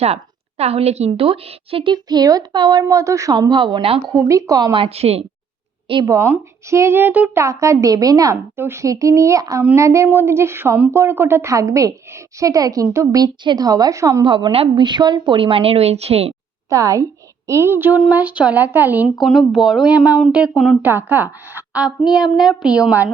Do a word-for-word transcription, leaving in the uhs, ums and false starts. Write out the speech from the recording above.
তাহলে কিন্তু সেটি ফেরত পাওয়ার মতো সম্ভাবনা খুবই কম আছে। এবং সে যেহেতু টাকা দেবে না, তো সেটি নিয়ে আপনাদের মধ্যে যে সম্পর্কটা থাকবে সেটার কিন্তু বিচ্ছেদ হওয়ার সম্ভাবনা বিশাল পরিমাণে রয়েছে। তাই এই জুন মাস চলাকালীন কোনো বড় অ্যামাউন্টের কোনো টাকা আপনি আপনার প্রিয় মানুষ।